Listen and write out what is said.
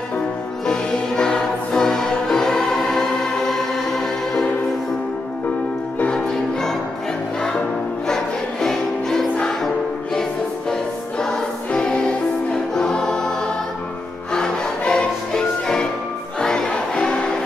Die ganze Welt. Hört den Glockenklang, hört den Engelsang, Jesus Christus ist geboren. Alle Welt steht still, weil der Herr.